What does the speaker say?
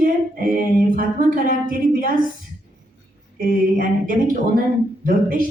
Fatma karakteri biraz yani demek ki onların 4-5